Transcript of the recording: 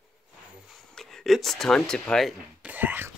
It's time to pay.